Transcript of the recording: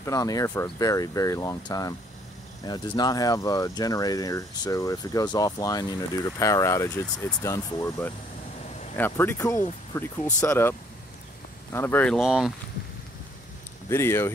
Been on the air for a very, very long time. Now, it does not have a generator, so if it goes offline, you know, due to power outage, it's done for. But yeah, pretty cool setup. Not a very long video.